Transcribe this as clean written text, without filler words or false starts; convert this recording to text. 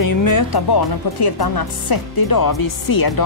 Kan ju möta barnen på ett helt annat sätt idag. Vi ser dem.